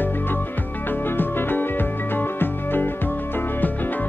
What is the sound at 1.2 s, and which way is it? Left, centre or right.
Music, left.